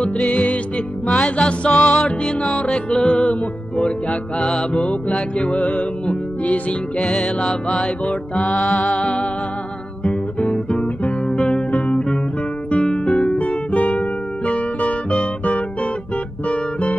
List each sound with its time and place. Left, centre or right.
0.0 s music: left
7.0 s music: left
8.0 s music: left
10.0 s guitar: left
12.8 s music: left
15.4 s guitar: left
16.4 s music: left